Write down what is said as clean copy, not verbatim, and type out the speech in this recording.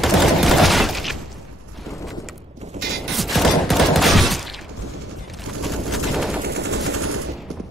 (no speech)